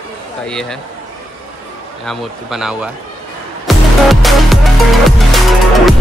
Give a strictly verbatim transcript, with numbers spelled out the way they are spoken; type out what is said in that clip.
का ये है, यहाँ मूर्ति बना हुआ है।